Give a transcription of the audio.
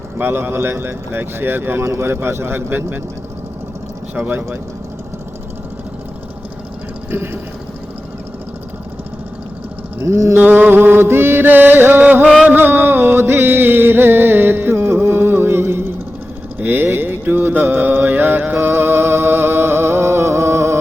ভালো হলে like, share, comment করে পাশে থাকবেন সবাই। নদীরে ও নদীরে তুই একটু দয়া কর।